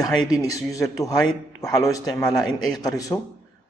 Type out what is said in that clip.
Hiding is used to hide, waxaa loo isticmaalaa in ay qariso.